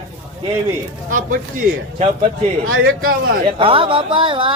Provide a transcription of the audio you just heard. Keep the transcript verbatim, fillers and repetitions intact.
ત્રેવીસ. આ પચીસ. છ પચીસ. આ એકાવન. હા બાપા, વાહ.